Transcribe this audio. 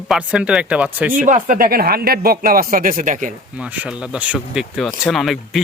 পার্সেন্টের একটা বাচ্চা হয়েছে। কি বাচ্চা দেখেন, 100 বকনা বাচ্চা দেশে দেখেন। মাশাআল্লাহ, দর্শক দেখতে পাচ্ছেন অনেক।